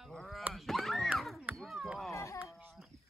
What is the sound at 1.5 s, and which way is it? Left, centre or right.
Chop, centre.